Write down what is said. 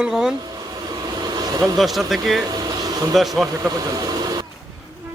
কখন? সকাল 10টা থেকে সন্ধ্যা 7:15 পর্যন্ত।